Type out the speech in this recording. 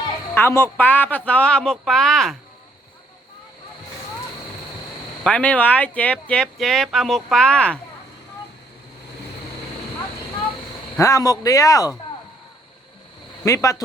เอาหมกปลา ป้าซอ เอาหมกปลา ไปไม่ไหว เจ็บ เจ็บ เจ็บ เอาหมกปลา ฮะ เอาหมกเดียว มีปลาทู